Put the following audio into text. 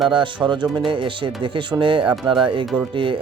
আপনারা সরজমিনে এসে দেখে শুনে আপনারা এই গরুটি